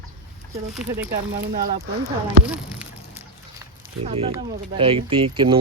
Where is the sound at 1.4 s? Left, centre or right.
Right.